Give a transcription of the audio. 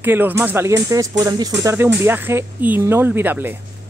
Que los más valientes puedan disfrutar de un viaje inolvidable.